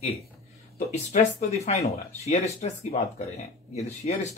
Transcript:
A। तो स्ट्रेस तो डिफाइन हो रहा है। शियर स्ट्रेस की बात करें, यदि शियर।